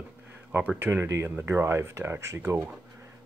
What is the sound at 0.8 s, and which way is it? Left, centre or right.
Speech, right.